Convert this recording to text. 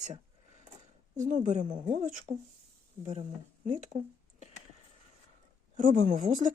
Знову беремо голочку, беремо нитку, робимо вузлик.